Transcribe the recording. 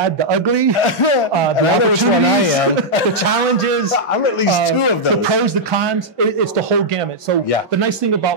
The ugly, the opportunities, I am. The challenges. I'm at least two of those. The pros, the cons. It's the whole gamut. So the nice thing about